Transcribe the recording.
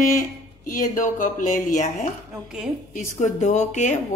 ये 2 कप ले लिया है। ओके। इसको धो के।